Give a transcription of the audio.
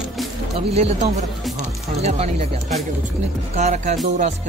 अभी ले लेता हूँ फिर। हाँ, लिया पानी लेके आ। करके कुछ। कहाँ रखा है? दो रास।